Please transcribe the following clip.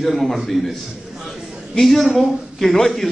Guillermo Martínez. Guillermo, que no es